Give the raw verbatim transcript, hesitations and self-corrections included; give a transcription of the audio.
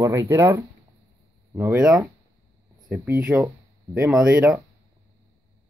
A reiterar, novedad, cepillo de madera.